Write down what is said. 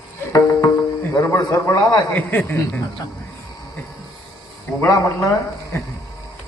गडबड सरबड आला. उघडा म्हटलं.